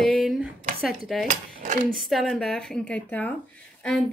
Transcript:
Then Saturday in Stellenberg in Cape Town. And